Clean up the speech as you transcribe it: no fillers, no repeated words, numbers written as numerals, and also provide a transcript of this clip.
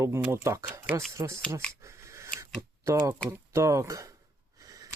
Робимо так. Раз, раз, раз. Отак, отак.